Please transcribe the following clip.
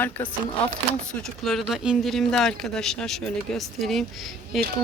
Markasının afyon sucukları da indirimde arkadaşlar. Şöyle göstereyim. Evet.